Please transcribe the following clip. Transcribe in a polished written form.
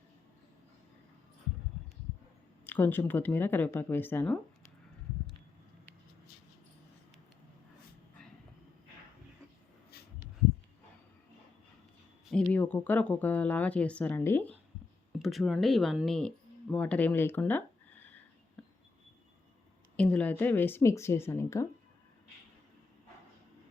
కొంచెం కొత్తిమీర, కరివేపాకు వేసాను. ఇవి ఒక్కొక్కరు ఒక్కొక్కలాగా చేస్తారండి. ఇప్పుడు చూడండి, ఇవన్నీ వాటర్ ఏం లేకుండా ఇందులో అయితే వేసి మిక్స్ చేశాను. ఇంకా.